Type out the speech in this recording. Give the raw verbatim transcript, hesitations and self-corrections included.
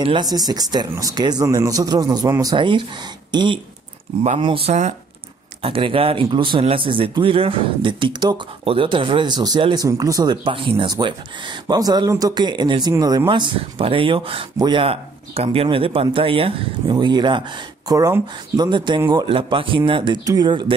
Enlaces externos, que es donde nosotros nos vamos a ir y vamos a agregar incluso enlaces de Twitter, de TikTok o de otras redes sociales o incluso de páginas web. Vamos a darle un toque en el signo de más. Para ello voy a cambiarme de pantalla, me voy a ir a Chrome, donde tengo la página de Twitter de